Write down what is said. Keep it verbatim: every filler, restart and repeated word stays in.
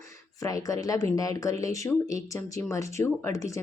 Fry કરેલા ભીંડા add કરી લઈશું. એક ચમચી મરચું, અડધી ચમચી.